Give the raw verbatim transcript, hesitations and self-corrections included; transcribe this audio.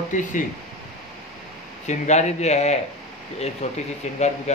छोटी सी चिंगारी भी है, एक छोटी सी चिंगारी भी।